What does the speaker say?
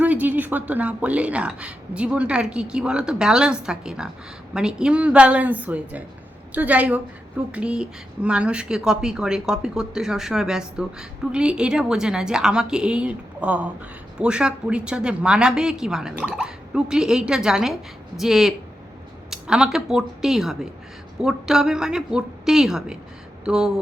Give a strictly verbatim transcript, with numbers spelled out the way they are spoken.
জিনিসপত্র না পরলেই না জীবনটা আর কি, কী বলো তো, ব্যালেন্স থাকে না, মানে ইমব্যালেন্স হয়ে যায়। তো যাই হোক, টুকলি মানুষকে কপি করে, কপি করতে সবসময় ব্যস্ত। টুকলি এটা বোঝে না যে আমাকে এই পোশাক পরিচ্ছদে মানাবে কি মানাবে না। টুকলি এইটা জানে যে আমাকে পরতেই হবে, পরতে হবে মানে পরতেই হবে। তো।